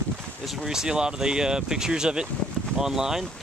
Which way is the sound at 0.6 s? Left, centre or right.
Centre.